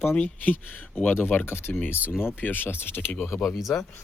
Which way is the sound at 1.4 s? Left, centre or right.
Left.